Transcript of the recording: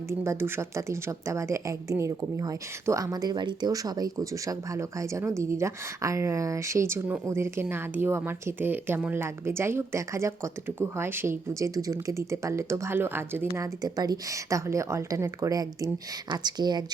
একদিন বা 2 সপ্তাহ 3 সপ্তাহ বাদে একদিন এরকমই হয়। তো আমাদের বাড়িতেও সবাই কচু শাক ভালো খায় জানো দিদিরা, আর সেই জন্য ওদেরকে না দিয়েও আমার খেতে কেমন লাগবে। যাই হোক, দেখা যাক কতটুকু হয়, সেই বুঝে দুজনকে দিতে পারলে তো ভালো, আর যদি না দিতে পারি তাহলে অল্টারনেট করে একদিন আজকে।